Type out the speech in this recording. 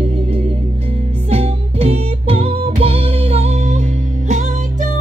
Some people want it all. I don't.